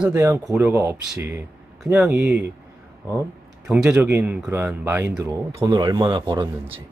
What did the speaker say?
대한 고려가 없이 그냥 이 경제적인 그러한 마인드로 돈을 얼마나 벌었는지.